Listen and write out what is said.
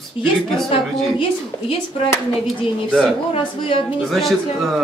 Есть протокол, есть правильное ведение всего, раз вы администрация. Значит,